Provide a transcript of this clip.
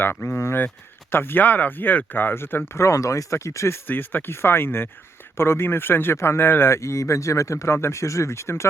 Ta wiara wielka, że ten prąd, on jest taki czysty, jest taki fajny, porobimy wszędzie panele i będziemy tym prądem się żywić. Tymczasem